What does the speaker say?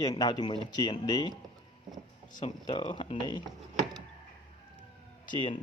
យើងដោតជាមួយនឹង GND សុំទោសអានេះ GND។